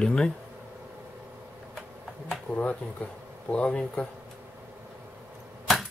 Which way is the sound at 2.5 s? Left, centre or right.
Centre.